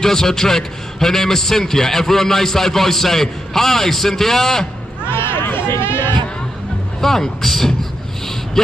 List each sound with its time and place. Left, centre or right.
0.0 s a man's voice: centre
5.1 s a sound: left
7.0 s a man's voice: centre